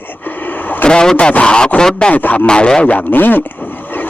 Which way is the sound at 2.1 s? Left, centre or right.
Left.